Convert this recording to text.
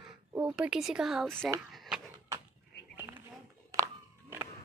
वो ऊपर किसी का हाउस है।